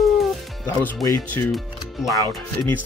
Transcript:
That was way too loud. It needs